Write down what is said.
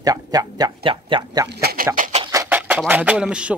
تع تع تع تع تع تع تع تع. طبعا هذول مش شغل.